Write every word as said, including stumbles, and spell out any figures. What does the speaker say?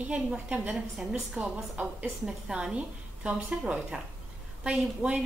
هي المعتمدة نفسها من سكوبس أو اسمه الثاني ثومسون رويتر. طيب، وين؟